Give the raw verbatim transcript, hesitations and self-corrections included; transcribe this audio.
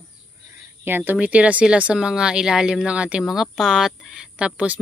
Yan, tumitira sila sa mga ilalim ng ating mga pot. Tapos